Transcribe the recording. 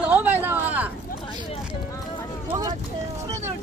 너무 많이 나와. 오늘.